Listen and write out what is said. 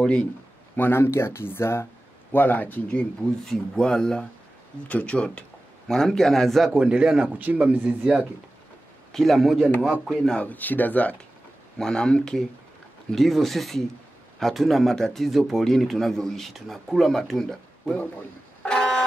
Porini mwanamke akizaa wala achinjui mbuzi wala chochote. Mwanamke anazaa kuendelea na kuchimba mizizi yake, kila mmoja ni wakwe na shida zake. Mwanamke ndivyo sisi hatuna matatizo porini tunavyoishi, tunakula matunda. Wewe porini.